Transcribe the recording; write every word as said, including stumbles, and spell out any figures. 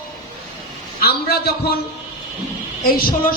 আমরা যখন এই ষোলো।